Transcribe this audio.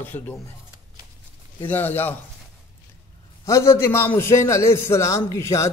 402 में। इधर आ जाओ। हज़रत इमाम हुसैन अलैहिस्सलाम की शहादत।